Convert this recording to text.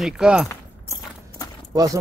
니까 와서.